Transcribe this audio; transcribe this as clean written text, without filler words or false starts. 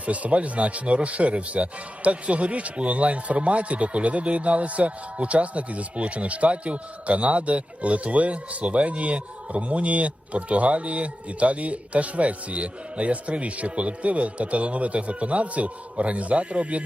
Фестиваль значно розширився. Так, цьогоріч у онлайн форматі до коляди доєдналися учасники зі Сполучених Штатів, Канади, Литви, Словенії, Румунії, Португалії, Італії та Швеції. Найяскравіші колективи та талановитих виконавців організатори об'єднали.